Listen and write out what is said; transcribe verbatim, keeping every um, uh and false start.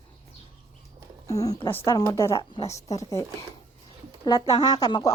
Mm, plaster mo dara, plaster kay. Lat lang ha kay magkuha.